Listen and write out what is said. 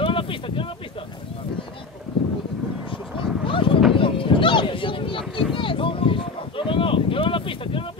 Quedó en la pista, quedó en la pista. No, Dios mío, ¿quién es? No, no, no, quedó en la pista, quedó en la pista.